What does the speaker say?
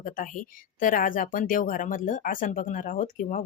स्वागत आहे. तर आज आपण देवघरामधलं आसन बघणार आहोत किंवा.